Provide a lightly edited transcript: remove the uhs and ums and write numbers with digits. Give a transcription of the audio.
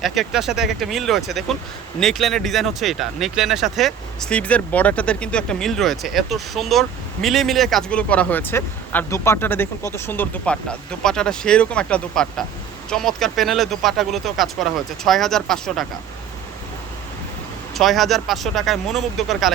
এক একটার সাথে এক একটা মিল রয়েছে। দেখুন নেকলাইনের ডিজাইন হচ্ছে এটা, নেকলাইনের সাথে স্লিভসের বর্ডারটাতে কিন্তু একটা মিল রয়েছে। এত সুন্দর মিলিয়ে মিলিয়ে কাজগুলো করা হয়েছে। আর দোপাট্টাটা দেখুন কত সুন্দর দোপাট্টা, দোপাট্টাটা সেই রকম একটা দোপাট্টা, চমৎকার প্যানেলের দোপাট্টাগুলোতেও কাজ করা হয়েছে। 6500 টাকা, 6500 টাকায় মনোমুগ্ধকর।